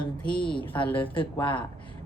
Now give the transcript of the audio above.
ที่ซันรู้สึกว่า